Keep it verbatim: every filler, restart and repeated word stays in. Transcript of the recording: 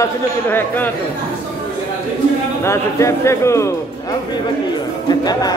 Aqui no Recanto. Nosso chefe chegou, ao vivo aqui, ó.